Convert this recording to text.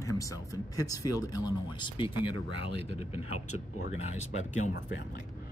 Himself in Pittsfield, Illinois, speaking at a rally that had been helped to organize by the Gilmer family.